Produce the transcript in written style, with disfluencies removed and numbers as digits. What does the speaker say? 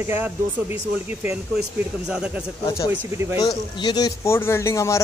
क्या है, आप 220 वोल्ट की फैन को स्पीड कम ज़्यादा कर सकते हो। अच्छा, कोई सी भी डिवाइस को। तो ये जो स्पॉट वेल्डिंग हमारा।